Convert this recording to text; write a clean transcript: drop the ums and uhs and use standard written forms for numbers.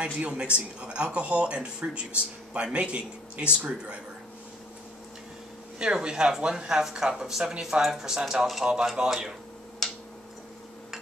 Ideal mixing of alcohol and fruit juice by making a screwdriver. Here we have 1/2 cup of 75% alcohol by volume.